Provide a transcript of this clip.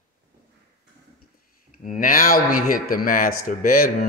Now we hit the master bedroom.